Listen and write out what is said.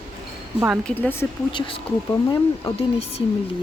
Банки для сипучих з крупами 1,7.